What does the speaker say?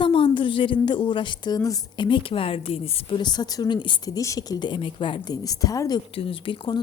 Zamandır üzerinde uğraştığınız, emek verdiğiniz, böyle Satürn'ün istediği şekilde emek verdiğiniz, ter döktüğünüz bir konu.